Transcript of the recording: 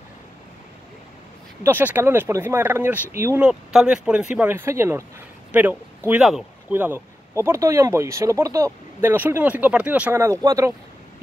Dos escalones por encima de Rangers y uno tal vez por encima de Feyenoord. Pero cuidado, cuidado. Oporto Young Boys. El Oporto de los últimos 5 partidos ha ganado 4.